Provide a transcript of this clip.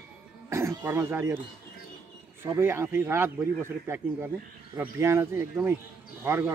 कर्मचारीहरू सबै आफै रातभरि बसेर प्याकिङ गर्ने र बिहान चाहिँ एकदमै घर घर।